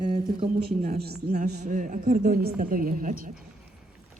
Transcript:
Tylko musi nasz akordeonista dojechać.